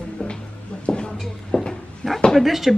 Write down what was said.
Da? Vedeți ce